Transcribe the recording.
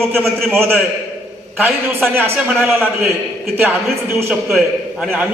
मुख्यमंत्री महोदय काही दिवसांनी असे म्हणायला लागले की ते आम्हीच देऊ शकतोय आणि आम्ही.